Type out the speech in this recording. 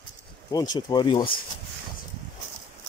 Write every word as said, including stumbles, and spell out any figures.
Вон что творилось.